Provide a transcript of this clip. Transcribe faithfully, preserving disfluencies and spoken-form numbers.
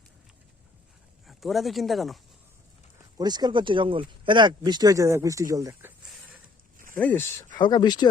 তোরা তো চিন্তা কেন? পরিষ্কার করছে জঙ্গল। এ দেখ বৃষ্টি হয়েছে, দেখ বৃষ্টির জল দেখ, বুঝেছিস? হালকা বৃষ্টি।